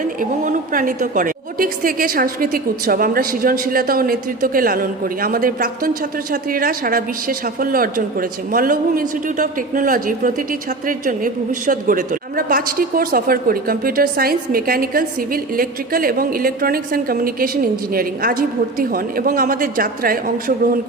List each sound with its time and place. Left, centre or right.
0.0 s a woman's voice: right